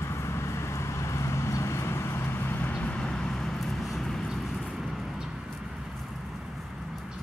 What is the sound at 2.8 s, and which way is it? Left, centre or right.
Vehicle, centre.